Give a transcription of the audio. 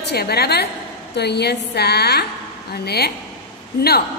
છે, બરાબર? તો અહીંયા સા અને ન.